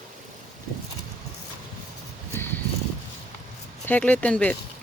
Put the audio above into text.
Take little bit.